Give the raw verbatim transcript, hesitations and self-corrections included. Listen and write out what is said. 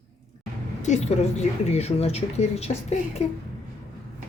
Тісто розріжу на чотири частинки.